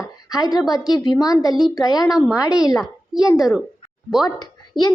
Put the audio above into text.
ಹೈದರಾಬಾದ್ಗೆ ವಿಮಾನದಲ್ಲಿ ಪ್ರಯಾಣ ಮಾಡೇ ಇಲ್ಲ ಎಂದರು. ವಾಟ್?